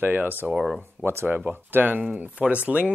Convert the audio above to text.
Players or whatsoever. Then for the sling